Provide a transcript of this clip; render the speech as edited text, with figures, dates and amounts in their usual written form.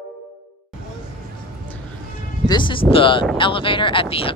This is the elevator at the